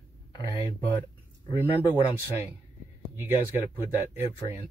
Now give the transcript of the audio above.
All right, but remember what I'm saying. You guys got to put that effort in.